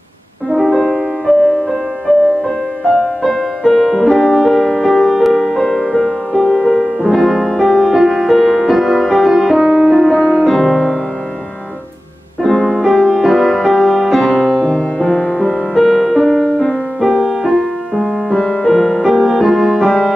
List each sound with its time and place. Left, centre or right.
0.6 s music: centre
1.3 s music: centre
2.9 s music: centre
4.6 s music: centre
6.5 s music: centre
7.0 s music: centre
10.4 s music: centre
12.6 s music: centre
12.9 s music: centre
14.4 s music: centre
15.7 s music: centre
16.3 s music: centre
17.0 s music: centre